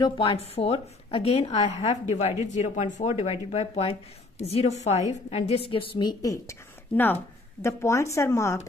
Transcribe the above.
0.4. Again I have divided 0.4 divided by 0.05, and this gives me 8. Now the points are marked.